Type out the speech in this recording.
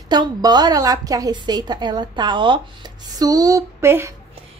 Então bora lá, porque a receita ela tá, ó, super